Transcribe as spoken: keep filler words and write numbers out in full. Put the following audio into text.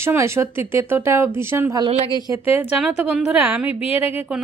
সময় সত্যি তেতোটাও ভীষণ ভালো লাগে খেতে। জানো তো বন্ধুরা, আমি বিয়ের আগে কোনো